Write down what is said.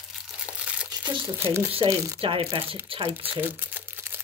It's just the thing saying diabetic type 2.